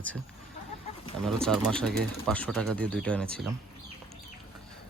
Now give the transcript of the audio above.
আমি আরও 4 মাস আগে 500 টাকা দিয়ে দুইটা এনেছিলাম।